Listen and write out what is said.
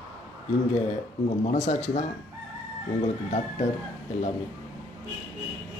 இங்கே உங்கள் மனசாட்சி தான் உங்களுக்கு டாக்டர் எல்லாமே.